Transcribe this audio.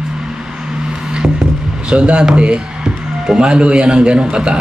So dati, pumalo yan ng ganong kataas.